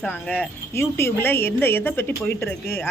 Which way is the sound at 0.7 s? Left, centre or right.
Left.